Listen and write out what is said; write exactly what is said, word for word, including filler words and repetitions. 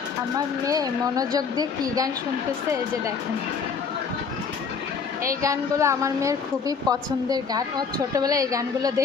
আমার মেয়ে মনোযোগ দিয়ে কী গান শুনতেছে, এই যে দেখেন। এই গানগুলো আমার মেয়ের খুবই পছন্দের গান। ও ছোটোবেলায় এই গানগুলো।